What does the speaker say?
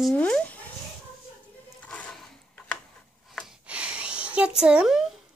Yatağım.